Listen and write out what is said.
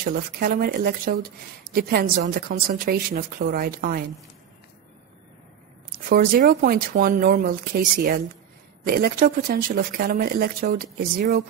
Of calomel electrode depends on the concentration of chloride ion. For 0.1 normal KCl, the electropotential of calomel electrode is 0.